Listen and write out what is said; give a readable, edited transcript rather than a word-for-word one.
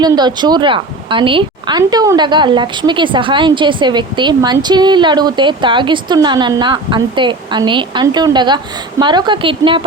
ఉందో చూర్రా అని అంటూ ఉండగా లక్ష్మికి సహాయం చేసే వ్యక్తి మంచినీళ్ళు అడిగితే తాగిస్తున్నానన్నా అంతే అని అంటూ ఉండగా మరొక కిడ్నాపర్.